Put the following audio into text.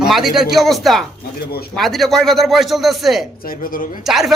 মাদিটার কি অবস্থা? মাদিটা কয় ফেদার বয়স চলতেছে? 4 ফেদার হবে। 4।